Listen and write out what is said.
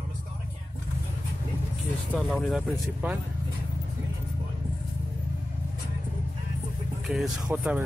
Aquí está la unidad principal, que es J.